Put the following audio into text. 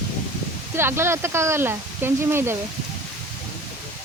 ಹಗ್ಲೆಲ್ಲ ಹತ್ತಕ್ಕಾಗಲ್ಲ, ಕೆಂಜಿಮೆ ಇದ್ದಾವೆ.